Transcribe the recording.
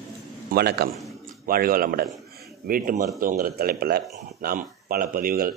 வணக்கம், வாழ்க வளமுடன். வீட்டு மருத்துவங்கிற தலைப்பில் நாம் பல பதிவுகள்.